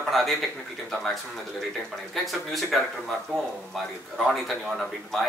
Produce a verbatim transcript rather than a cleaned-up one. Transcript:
பண்ண அதே technical team தான் மேக்ஸிமம் இதில் ரிட்டைன் பண்ணியிருக்கு. Accept music director மட்டும் மாறி இருக்கு. ரான் ஈத்தன் யான் அப்படின்ட்டு.